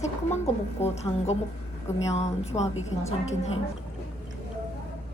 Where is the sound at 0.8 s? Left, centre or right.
Centre.